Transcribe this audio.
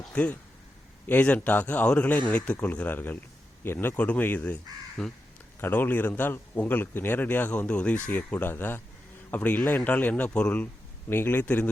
ஏஜென்ட்டாக அவர்களே நினைத்து கொள்கிறார்கள். என்ன கொடுமை இது! கடவுள் இருந்தால் உங்களுக்கு நேரடியாக வந்து உதவி செய்யக்கூடாதா? அப்படி இல்லை என்றால் என்ன பொருள்? நீங்களே தெரிந்து.